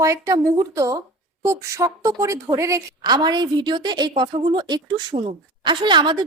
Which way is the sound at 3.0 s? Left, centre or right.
Right.